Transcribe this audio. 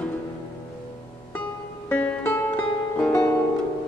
(no speech)